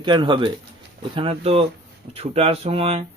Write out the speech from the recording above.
হবে। এখানে তো ছুটার সময়।